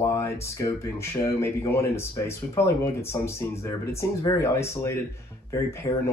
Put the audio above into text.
Wide scoping show, maybe going into space. We probably will get some scenes there, but it seems very isolated, very paranoid.